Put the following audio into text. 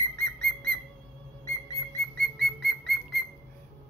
(no speech)